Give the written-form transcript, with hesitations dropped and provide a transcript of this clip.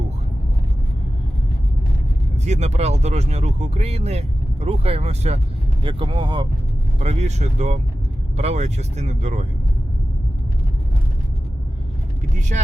Рух. Згідно правил дорожнього руху України, рухаємося якомога правіше до правої частини дороги. Під'їжджаємо.